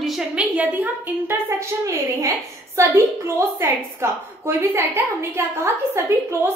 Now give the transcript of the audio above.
में यदि हम इंटरसेक्शन ले रहे हैं सभी क्लोज सेट्स का, कोई भी सेट है, हमने क्या कहा कि सभी क्लोज